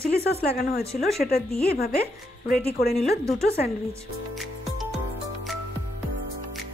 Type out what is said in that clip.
Chilli sauce লাগানো হয়েছিল সেটা দিয়ে এভাবে রেডি করে নিল দুটো স্যান্ডউইচ।